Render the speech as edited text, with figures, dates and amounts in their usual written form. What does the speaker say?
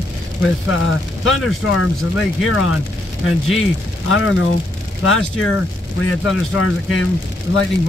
With thunderstorms at Lake Huron. And gee, I don't know, last year we had thunderstorms that came, lightning.